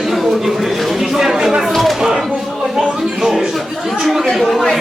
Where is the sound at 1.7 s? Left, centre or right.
Centre.